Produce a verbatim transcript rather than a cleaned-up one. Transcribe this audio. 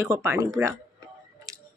देखो पानी पूरा।